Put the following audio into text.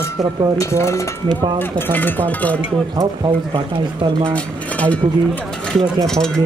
सशस्त्र प्रहरी बल नेपाल तथा नेपाल प्रहरीको थप फौज घटनास्थलमा आइपुगी। सुरक्षा फौजले।